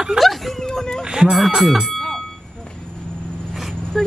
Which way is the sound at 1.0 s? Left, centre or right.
Right.